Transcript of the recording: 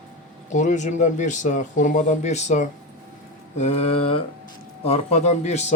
Kuru üzümden bir sağ, hurmadan bir sağ, arpadan bir sağ.